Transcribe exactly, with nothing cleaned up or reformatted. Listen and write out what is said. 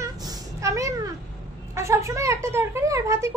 আমি সবসময় একটা তরকারি আর ভাতই।